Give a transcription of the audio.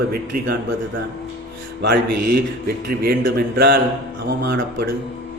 வெற்றி காண்பதுதான். வாழ்வில் வெற்றி வேண்டுமென்றால் அவமானப்படு.